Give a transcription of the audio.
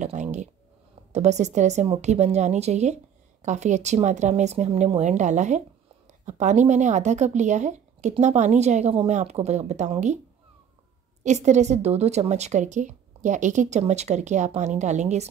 लगाएंगे। तो बस इस तरह से मुट्ठी बन जानी चाहिए। काफ़ी अच्छी मात्रा में इसमें हमने मोयन डाला है। अब पानी मैंने आधा कप लिया है। कितना पानी जाएगा वो मैं आपको बताऊंगी। इस तरह से 2-2 चम्मच करके या 1-1 चम्मच करके आप पानी डालेंगे।